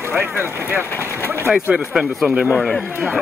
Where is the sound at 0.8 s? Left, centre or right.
Left.